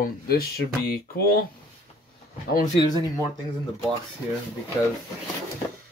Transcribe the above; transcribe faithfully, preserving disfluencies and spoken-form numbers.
This should be cool. I wanna see if there's any more things in the box here because.